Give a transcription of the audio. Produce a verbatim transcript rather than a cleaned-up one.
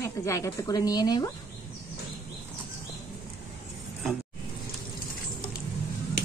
একটা জায়গাতে করে নিয়ে নেব।